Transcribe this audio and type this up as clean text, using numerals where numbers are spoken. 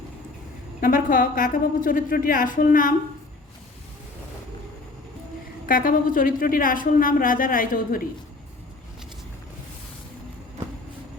Number খ, কাকাবাবু চরিত্রটির আসল নাম? কাকাবাবু চরিত্রটির আসল নাম রাজা রায়চৌধুরী।